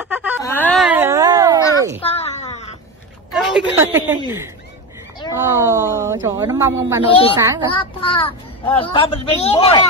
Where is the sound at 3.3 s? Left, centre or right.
Centre.